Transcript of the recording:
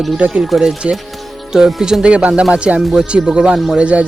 দুটা কিল করেছে। তো পিছন থেকে বান্দা মারছে, আমি বলছি ভগবান মরে যায়।